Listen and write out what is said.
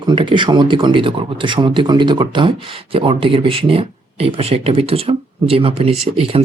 কোণটাকে সমদ্বিখণ্ডিত করবো। তো সমদ্বিখণ্ডিত করতে হয় যে অর্ধেকের বেশি নিয়ে এই পাশে একটা বৃত্তচাপ, যে মাপে নিচে এখান।